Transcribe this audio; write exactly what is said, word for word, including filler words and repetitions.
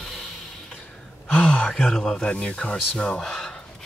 Oh, I gotta love that new car smell.